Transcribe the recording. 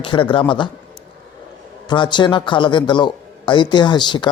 ಖೇಡ ಗ್ರಾಮದ ಪ್ರಾಚೀನ ಕಾಲದಿಂದಲೂ ಐತಿಹಾಸಿಕ.